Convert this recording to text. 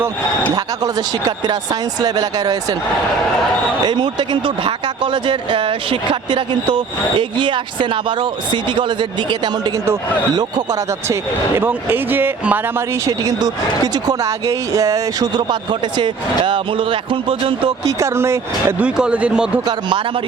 এবং ঢাকা কলেজের শিক্ষার্থীরা সায়েন্স ল্যাব এলাকায় রয়েছেন। এই মুহূর্তে কিন্তু ঢাকা কলেজের শিক্ষার্থীরা কিন্তু এগিয়ে আসছেন আবারও সিটি কলেজের দিকে, তেমনটি কিন্তু লক্ষ্য করা যাচ্ছে। এবং এই যে মারামারি সেটি কিন্তু কিছুক্ষণ আগেই সূত্রপাত ঘটেছে। মূলত এখন পর্যন্ত কি কারণে দুই কলেজের মধ্যকার মারামারি।